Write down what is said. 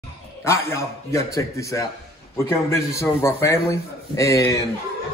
All right, y'all, you gotta check this out. We come visit some of our family, and